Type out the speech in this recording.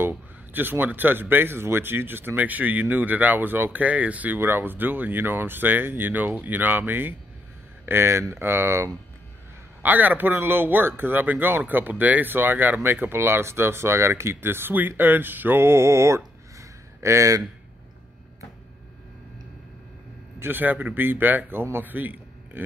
Just want to touch bases with you just to make sure you knew that I was okay and see what I was doing. You know what I'm saying? You know what I mean? And I got to put in a little work because I've been gone a couple days, so I got to make up a lot of stuff. So I got to keep this sweet and short. And just happy to be back on my feet.